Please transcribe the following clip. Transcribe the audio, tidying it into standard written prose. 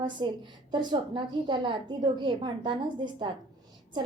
असेल तर स्वप्नातही त्याला ती दोघे भांडतानाच दिसतात. चला.